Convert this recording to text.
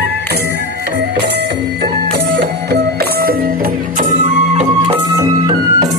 (no speech)